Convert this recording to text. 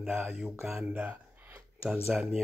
Uganda, Tanzania.